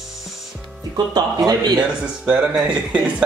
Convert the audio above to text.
Ficou top, né, Bira? Menos se espera, né?